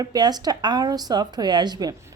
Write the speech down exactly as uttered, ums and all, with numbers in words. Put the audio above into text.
পেঁয়াজটা আরও সফট হয়ে আসবে।